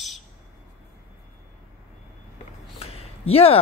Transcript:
Ya,